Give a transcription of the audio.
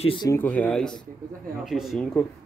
R$ 25. 25.